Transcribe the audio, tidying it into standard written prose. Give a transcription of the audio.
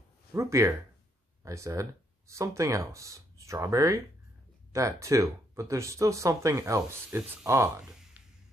Root beer, I said. Something else. Strawberry? That too. But there's still something else. It's odd.